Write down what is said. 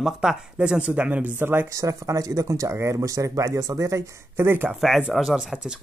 المقطع. لا تنسوا دعمنا بالزر like، اشتراك في القناة إذا كنت غير مشترك بعد يا صديقي، كذلك فعل زر الجرس حتى.